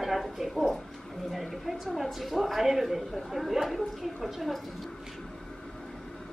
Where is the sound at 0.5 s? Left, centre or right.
Centre.